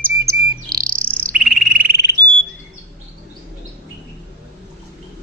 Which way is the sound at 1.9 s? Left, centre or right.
Right.